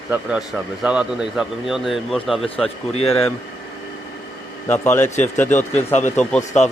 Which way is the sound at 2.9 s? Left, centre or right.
Left.